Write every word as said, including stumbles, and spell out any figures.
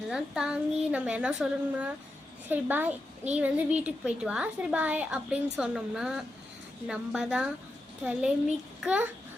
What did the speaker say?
அதெல்லாம் தாங்கி நம்ம என்ன சொல்லணும்னா, சரி பாய், நீ வந்து வீட்டுக்கு போயிட்டு வா, சரி பாய் அப்படின்னு சொன்னோம்னா நம்ம தான் தலைமிக்க.